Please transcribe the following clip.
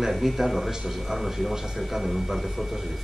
Una ermita, los restos, ahora nos iremos acercando en un par de fotos.